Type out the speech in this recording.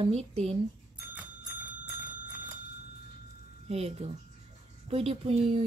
Gamitin. Here you go. Pwede po niyo.